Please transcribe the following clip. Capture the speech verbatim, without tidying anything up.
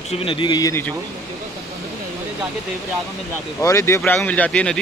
भी नदी गई है नीचे को जाके देवप्रयाग में मिल जाती है। और ये देवप्रयाग में मिल जाती है नदी।